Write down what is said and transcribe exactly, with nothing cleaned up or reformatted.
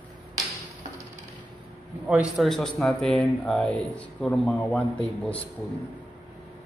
Yung oyster sauce natin ay siguro mga one tablespoon.